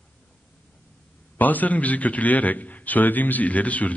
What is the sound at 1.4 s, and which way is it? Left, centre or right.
A man's voice, left.